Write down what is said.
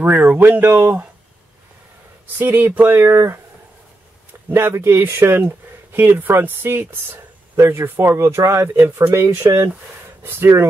Rear window, CD player, navigation, heated front seats. There's your four-wheel drive information, steering.